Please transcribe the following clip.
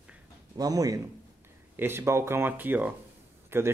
Vamos indo. Este balcão aqui, ó, que eu deixo.